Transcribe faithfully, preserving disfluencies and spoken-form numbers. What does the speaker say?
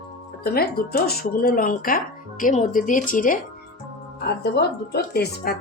প্রথমে দুটো শুকনো লঙ্কাকে মধ্যে দিয়ে চিড়ে আর দেবো দুটো তেজপাতা।